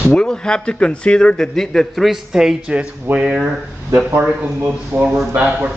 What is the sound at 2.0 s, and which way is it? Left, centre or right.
Speech, centre.